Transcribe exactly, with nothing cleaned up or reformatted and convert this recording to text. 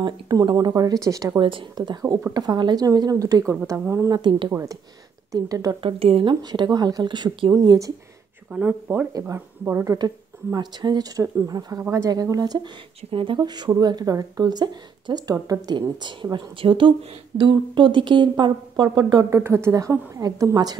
একটু মোটা মোটা করারই চেষ্টা করেছি। তো দেখো উপরটা ফাঁকা লাগছে, আমি ভেবেছিলাম দুটোই করবো, তারপর ভাবলাম না তিনটে করে দিই। তিনটে ডট ডট দিয়ে দিলাম, সেটাকেও হালকা হালকা শুকিয়েও নিয়েছি। শুকানোর পর এবার বড় ডটের মাঝখানে যে ছোটো মানে ফাঁকা ফাঁকা জায়গাগুলো আছে সেখানে দেখো সরু একটা ডটের টুলসে just dot dot দিয়ে নিচ্ছি। এবার যেহেতু দুটো দিকে পরপর ডট ডট হচ্ছে, দেখো একদম মাঝখানে।